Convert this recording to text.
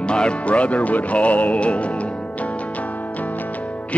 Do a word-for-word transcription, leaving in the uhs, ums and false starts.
My brother would haul.